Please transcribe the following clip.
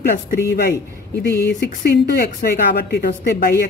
Plus 3y, ఇది 6 into xy కాబట్టి ఇటు వస్తే బై.